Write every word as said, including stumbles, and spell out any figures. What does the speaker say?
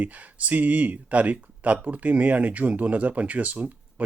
CEE तारीख तात्पुरती मे आणि जून दोन हजार पंचवीस असून.